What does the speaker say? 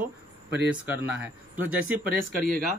Press करना है। तो जैसे प्रेस करिएगा।